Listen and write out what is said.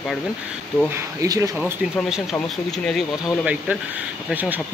পারবেন। তো এই ছিল সমস্ত ইনফরমেশান, সমস্ত কিছু নিয়ে আজকে কথা হলো বাইকটার। আপনার সঙ্গে সব।